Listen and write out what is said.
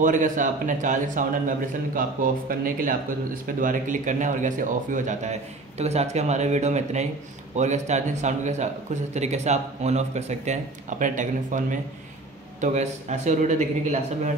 और गैस अपने charging sound and vibration को आपको ऑफ करने के लिए आपको इस पर दोबारा क्लिक करना है और गैस ऑफ ही हो जाता है। तो गैस आज के हमारे वीडियो में इतना ही। और gas charging sound के कुछ इस तरीके से आप ऑन ऑफ कर सकते हैं अपने टेक्नो फ़ोन में। तो गैस ऐसे वीडियो देखने के लिए।